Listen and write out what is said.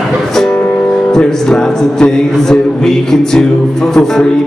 There's lots of things that we can do for free.